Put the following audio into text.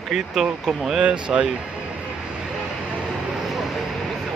Poquito cómo es, ahí.